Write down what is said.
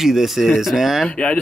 this is, man. Yeah, I just